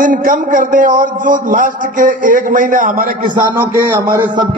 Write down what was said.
दिन कम कर दें और जो लास्ट के एक महीने हमारे किसानों के, हमारे सब।